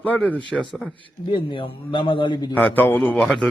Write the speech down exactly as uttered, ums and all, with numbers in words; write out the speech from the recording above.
Nedir Şeyh Hasan? Bilmiyorum. Mehmet Ali biliyor. Ha, tam onun vardır.